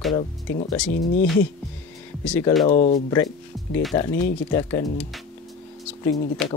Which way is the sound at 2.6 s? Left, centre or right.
Left.